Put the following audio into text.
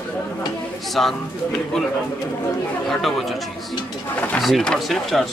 शान बिल्कुल हटो वो जो चीज़, सिर्फ और सिर्फ 400।